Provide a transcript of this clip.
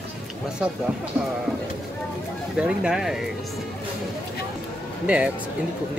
Masarap. Very nice. Next, hindi.